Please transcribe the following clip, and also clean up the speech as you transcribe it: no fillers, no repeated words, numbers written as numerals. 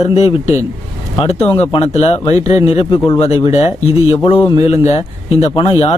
உணர்ந்தே விட்டேன். அடுத்தவங்க பணத்தில் வயிற்றை நிரப்பிக் கொள்வதை விட இது எவ்வளவோ மேலுங்க. இந்த பணம் யார்